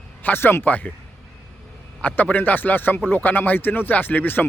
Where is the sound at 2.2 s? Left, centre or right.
Left.